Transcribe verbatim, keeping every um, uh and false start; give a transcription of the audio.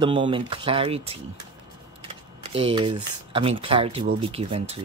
The moment clarity is, I mean, clarity will be given to